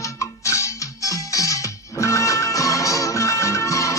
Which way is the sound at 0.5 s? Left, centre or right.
Left.